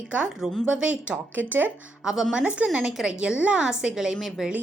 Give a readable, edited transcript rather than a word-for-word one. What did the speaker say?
ரொம்பவே டாக்கட்டிவ். அவ மனசுல நினைக்கிற எல்லா ஆசைகளையுமே வெளியே.